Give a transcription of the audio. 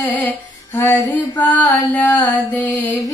Haribala Devi.